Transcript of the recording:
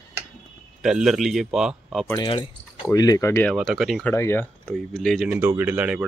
Taylor लिए पा अपने वाले, कोई लेकर गया हुआ था, कहीं खड़ा गया, तो ये ले जाने दो गेड़े लाने पड़े।